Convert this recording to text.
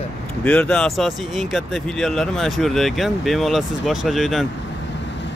Bu yerda asosiy eng katta filiallari mana shu yerda ekan. Bemalol siz boshqa joydan.